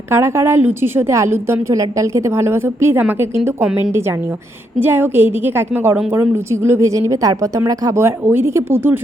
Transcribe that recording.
কারা কারা লুচির সাথে আলুর দম ছোলার ডাল খেতে ভালোবাসো প্লিজ আমাকে কিন্তু কমেন্টে জানিও। যাই হোক, এইদিকে কাকিমা গরম গরম লুচিগুলো ভেজে নিবে, তারপর তো আমরা খাবো। আর ওইদিকে পুতুল।